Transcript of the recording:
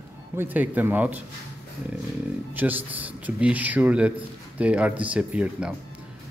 We take them out just to be sure that they are disappeared now.